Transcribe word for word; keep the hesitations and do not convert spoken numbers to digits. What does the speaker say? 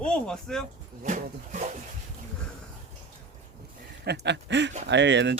오, 왔어요? 아유, 얘는.